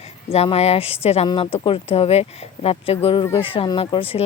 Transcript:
জামাই আসছে, রান্না তো করতে হবে। রাত্রে গরুর গোশ রান্না করছিলাম।